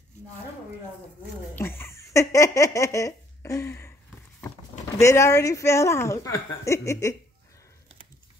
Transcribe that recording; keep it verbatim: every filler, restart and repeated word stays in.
No, them burritos are good. They already fell out.